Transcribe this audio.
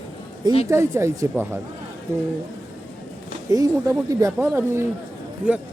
এইটাই চাইছে পাহাড়। তো এই মোটামুটি ব্যাপার। আমি দু এক।